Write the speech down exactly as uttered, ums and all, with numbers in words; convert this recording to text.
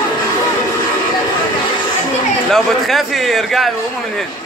لو بتخافي ارجعي وقومي من هنا.